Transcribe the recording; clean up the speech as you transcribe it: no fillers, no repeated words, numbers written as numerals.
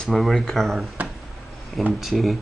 Memory card into.